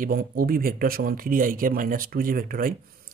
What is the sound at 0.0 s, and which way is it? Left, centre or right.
Speech, right.